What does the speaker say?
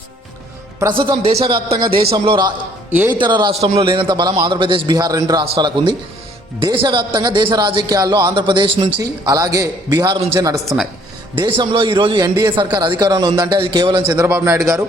ప్రస్తుతం దేశవ్యాప్తంగా దేశంలో ఏ ఇతర రాష్ట్రంలో లేనంత బలం ఆంధ్రప్రదేశ్, బీహార్ రెండు రాష్ట్రాలకు ఉంది. దేశవ్యాప్తంగా దేశ రాజకీయాల్లో ఆంధ్రప్రదేశ్ నుంచి అలాగే బీహార్ నుంచే నడుస్తున్నాయి. దేశంలో ఈరోజు ఎన్డీఏ సర్కార్ అధికారంలో ఉందంటే అది కేవలం చంద్రబాబు నాయుడు గారు.